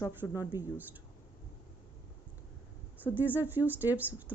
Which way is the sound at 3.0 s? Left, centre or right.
Centre.